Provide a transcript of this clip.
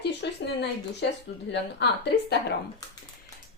І щось не знайду. Зараз тут гляну. А, 300 грам.